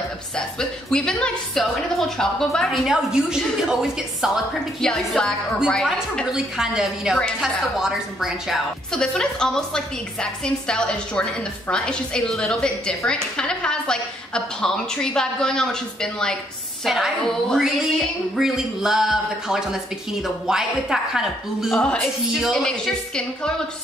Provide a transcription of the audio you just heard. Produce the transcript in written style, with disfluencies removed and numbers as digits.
Obsessed with. We've been like so into the whole tropical vibe. I know, usually we always get solid print bikinis. Yeah, like black or white. We want to really kind of, you know, test the waters and branch out. So this one is almost like the exact same style as Jordan in the front. It's just a little bit different. It kind of has like a palm tree vibe going on, which has been like so And I really, really love the colors on this bikini. The white with that kind of blue teal. It makes your skin color look